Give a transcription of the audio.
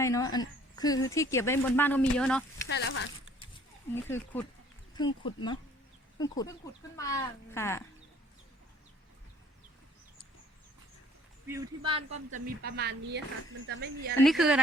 เนาะอันคือที่เก็บไว้บนบ้านก็มีเยอะเนาะ ใช่แล้วค่ะ อันนี้คือขุดเพิ่งขุดมั้งเพิ่งขุด เพิ่งขุดขึ้นมา ค่ะ วิวที่บ้านก็จะมีประมาณนี้ค่ะ มันจะไม่มีอะไร อันนี้คืออะไร